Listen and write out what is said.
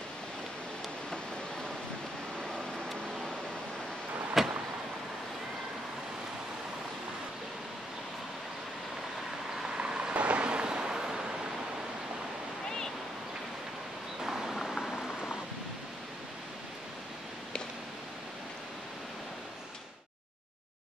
(no speech)